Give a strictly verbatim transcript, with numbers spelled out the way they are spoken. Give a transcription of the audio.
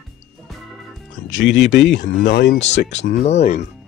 G D B nine six nine.